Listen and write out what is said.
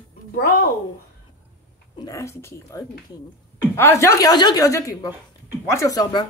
Bro. Nasty king, ugly king. I was joking, I was joking, I was joking, bro. Watch yourself, bro.